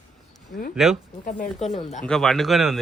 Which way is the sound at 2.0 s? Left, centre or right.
Centre.